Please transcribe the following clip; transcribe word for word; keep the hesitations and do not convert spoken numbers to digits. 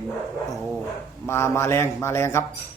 โอ้โหมามาแรงมาแรงครับ